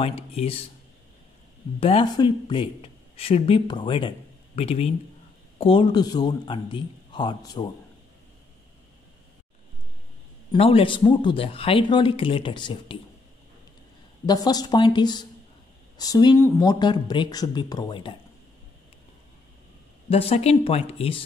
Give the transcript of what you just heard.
Point is baffle plate should be provided between cold zone and the hot zone. Now let's move to the hydraulic related safety. The first point is swing motor brake should be provided. The second point is